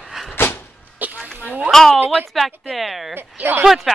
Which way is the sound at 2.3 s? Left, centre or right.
Centre.